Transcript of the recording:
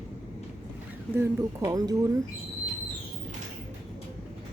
เดินดูของยุ้น